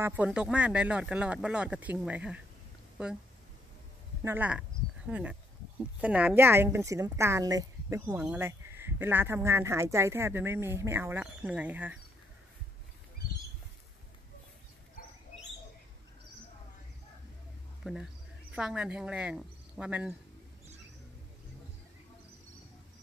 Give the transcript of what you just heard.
ว่าฝนตกมาได้รอดก็รอด บ่รอดก็ทิ้งไว้ค่ะ เบิ่ง นั่นล่ะ นั่นน่ะ สนามหญ้ายังเป็นสีน้ำตาลเลย ไปห่วงอะไร เวลาทำงานหายใจแทบจะไม่มี ไม่เอาแล้ว เหนื่อยค่ะ พุ้นนะ ฝั่งนั้นแห้งแล้ง ว่ามัน